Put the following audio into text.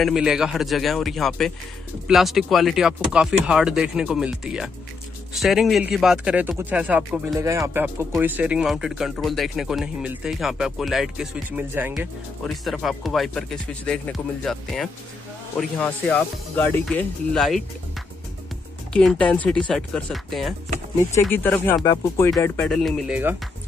मिलेगा हर जगह और यहाँ पे प्लास्टिक क्वालिटी आपको काफ़ी हार्ड देखने को मिलती है। स्टीयरिंग व्हील की बात करें तो कुछ ऐसा आपको मिलेगा। यहाँ पे आपको कोई steering mounted control देखने को नहीं मिलते। यहाँ पे आपको लाइट के स्विच मिल जाएंगे और इस तरफ आपको वाइपर के स्विच देखने को मिल जाते हैं। और यहाँ से आप गाड़ी के लाइट की इंटेंसिटी सेट कर सकते हैं। नीचे की तरफ यहाँ पे आपको कोई डेड पेडल नहीं मिलेगा।